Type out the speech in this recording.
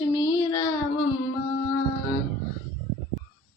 Ramamma.